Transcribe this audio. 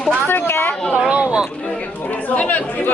복 쓸게. 더러워.